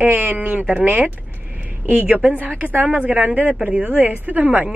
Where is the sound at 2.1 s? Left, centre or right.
Right.